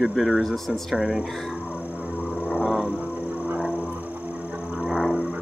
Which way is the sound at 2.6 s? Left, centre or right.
Right.